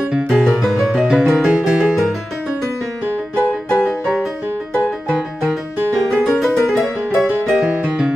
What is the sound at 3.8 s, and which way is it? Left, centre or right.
Music, centre.